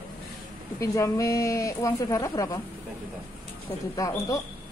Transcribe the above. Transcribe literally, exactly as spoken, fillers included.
Dipinjami uang saudara berapa? tiga juta. tiga juta untuk?